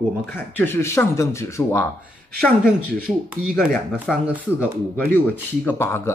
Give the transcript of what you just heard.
我们看，这是上证指数啊，上证指数1个、2个、3个、4个、5个、6个、7个、8个。